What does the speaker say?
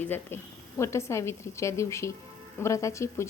जाते. वटसावित्रीच्या दिवशी व्रताची पूजा.